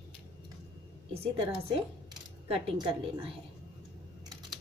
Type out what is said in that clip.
इसी तरह से कटिंग कर लेना है।